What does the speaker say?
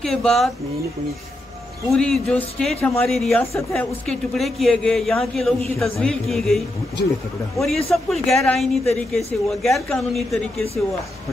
के बाद पूरी जो स्टेट हमारी रियासत है उसके टुकड़े किए गए, यहाँ के लोगों की तज़लील की गई और ये सब कुछ गैर आईनी तरीके से हुआ, गैर कानूनी तरीके से हुआ।